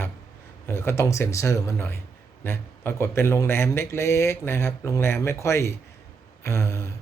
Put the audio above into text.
ก็ต้องเซ็นเซอร์มันหน่อยนะปรากฏเป็นโรงแรมเล็กๆนะครับ โรงแรมไม่ค่อย